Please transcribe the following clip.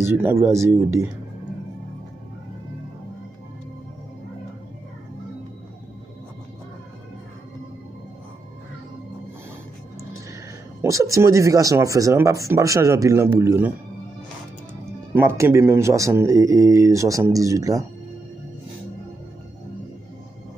18, n ap jwe a 0 2. Bon, se ti modifikasyon m ap fè, m pap chanje anpil nan boul yo, non. M ap kenbe menm 78 la.